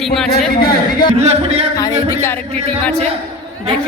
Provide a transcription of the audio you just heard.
Team আছে, আর এইদিকে আরেকটি টিম আছে। দেখি।